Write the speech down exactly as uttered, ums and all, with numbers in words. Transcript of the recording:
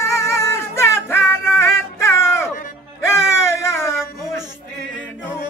Ey Agustino.